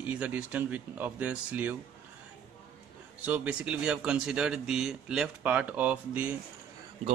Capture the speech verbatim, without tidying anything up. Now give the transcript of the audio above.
Is the distance of the sleeve. So basically we have considered the left part of the.